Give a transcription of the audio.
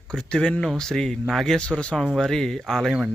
కృత్తివెన్ను శ్రీ నాగేశ్వర స్వామి వారి ఆలయం అండి.